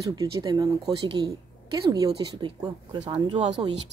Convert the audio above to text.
계속 유지되면 거식이 계속 이어질 수도 있고요. 그래서 안 좋아서